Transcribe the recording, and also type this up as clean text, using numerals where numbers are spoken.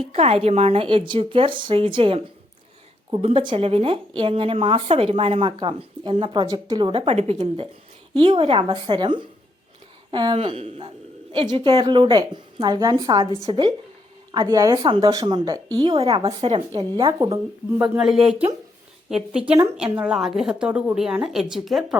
ഇക്കാര്യമാണ് Educare Sreejayam കുടുംബ ചെലവിന് എങ്ങനെ മാസ വരുമാനമാക്കാം എന്ന പ്രൊജക്റ്റിലൂടെ പഠിപ്പിക്കുന്നത്. ഈ ഒരു അവസരം എഡ്യൂക്കെയറിലൂടെ നൽകാൻ സാധിച്ചതിൽ അതിയായ സന്തോഷമുണ്ട്. ഈ ഒരു അവസരം എല്ലാ കുടുംബങ്ങളിലേക്കും എത്തിക്കണം എന്നുള്ള ആഗ്രഹത്തോടു കൂടിയാണ് എഡ്യൂക്കെയർ.